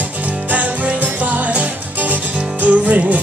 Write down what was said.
And ring of fire, the ring of